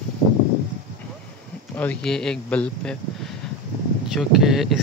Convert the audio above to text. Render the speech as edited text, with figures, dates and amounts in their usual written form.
और ये एक बल्ब है जो कि इस।